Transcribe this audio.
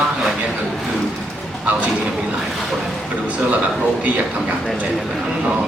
างอะไรเงี้ยคือเอาจริงๆมีหลายคนโปรดิวเซอร์ระดับโลกที่อยากทำงานกับเจนนะครับก็